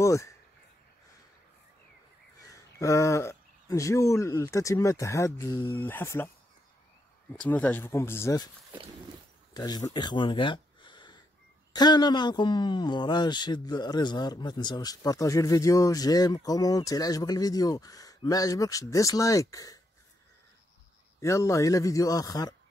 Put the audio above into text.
نجيو لتتمة هاد الحفلة، نتمنى تعجبكم بزاف، تعجب الاخوان كاع. كان معكم راشد رزار، ما تنساوش تبارطاجيو الفيديو، j'aime، comment إلى عجبك الفيديو، ما عجبكش dislike. يلا إلى فيديو آخر.